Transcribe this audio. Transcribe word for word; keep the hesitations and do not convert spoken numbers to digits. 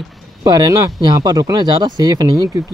पर है ना यहाँ पर रुकना ज़्यादा सेफ नहीं है क्योंकि।